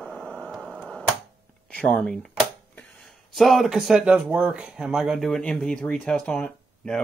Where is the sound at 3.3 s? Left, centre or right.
Centre.